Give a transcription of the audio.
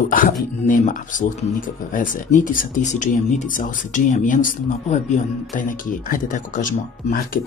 Ali nema apsolutno nikakve veze niti sa TCG-em, niti sa OCG-em, jednostavno ovo je bio taj neki, ajde tako kažemo, marketing.